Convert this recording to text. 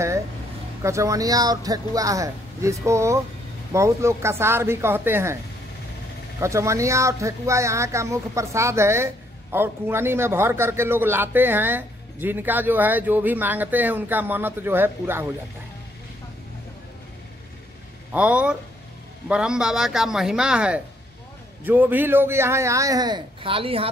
है कचवनिया और ठेकुआ है, जिसको बहुत लोग कसार भी कहते हैं। कचवनिया और ठेकुआ यहाँ का मुख्य प्रसाद है और कुड़नी में भर करके लोग लाते हैं। जिनका जो है जो भी मांगते हैं उनका मन्नत जो है पूरा हो जाता है। और ब्रह्म बाबा का महिमा है, जो भी लोग यहाँ आए हैं खाली हाथ।